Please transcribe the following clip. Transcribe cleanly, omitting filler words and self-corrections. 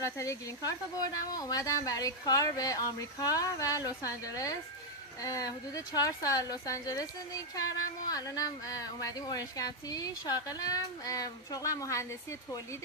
لاتاری green card رو بردم و اومدم برای کار به آمریکا و لس آنجلس. حدود 4 سال لس آنجلس زندگی کردم و الانم اومدیم اورنج کانتی. شغلم مهندسی تولید.